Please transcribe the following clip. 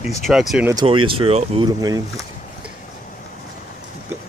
These tracks are notorious for voodoo.